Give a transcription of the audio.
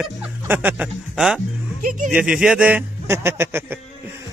¿Ah? 17.